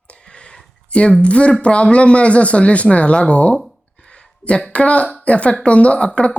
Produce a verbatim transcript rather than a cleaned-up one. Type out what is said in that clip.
Every problem has a solution ఎలాగో, ఎక్కడ effect ఉందో అక్కడ.